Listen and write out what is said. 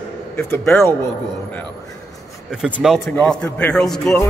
If the barrel will glow now. If it's melting off. If the barrel's glowing.